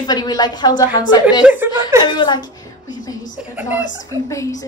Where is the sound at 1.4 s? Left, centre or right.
Centre.